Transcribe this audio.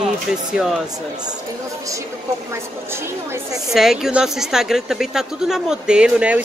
Preciosas. Tem uns vestidos um pouco mais curtinho, esse aqui. Segue o nosso Instagram, também tá tudo na modelo, né? O